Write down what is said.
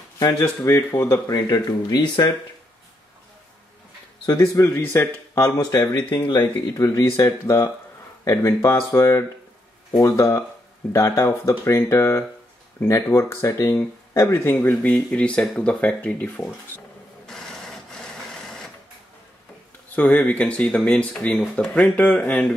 And just wait for the printer to reset. So this will reset almost everything, like it will reset the admin password, all the data of the printer, network setting, everything will be reset to the factory defaults. So here we can see the main screen of the printer, and